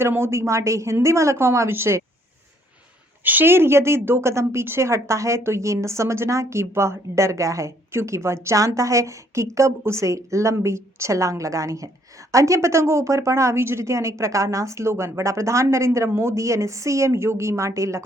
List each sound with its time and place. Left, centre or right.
0.0 s a woman's voice: right
3.2 s speech: right
17.6 s speech: right